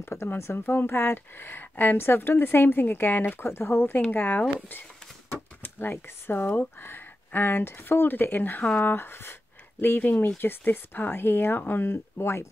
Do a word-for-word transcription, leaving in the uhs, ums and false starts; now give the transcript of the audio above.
Put them on some foam pad. Um, so I've done the same thing again. I've cut the whole thing out like so and folded it in half, leaving me just this part here on white.